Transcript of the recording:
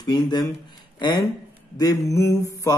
Between them, and they move.